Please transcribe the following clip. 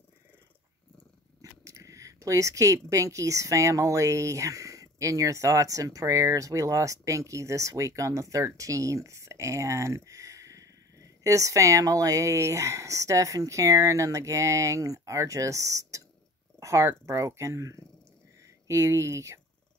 Please keep Binky's family in your thoughts and prayers. We lost Binky this week on the 13th, and his family, Steph and Karen and the gang, are just heartbroken. He